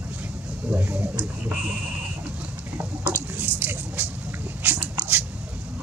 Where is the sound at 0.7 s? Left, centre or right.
Right.